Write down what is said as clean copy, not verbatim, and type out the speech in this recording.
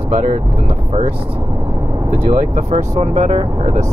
Better than the first. Did you like the first one better or the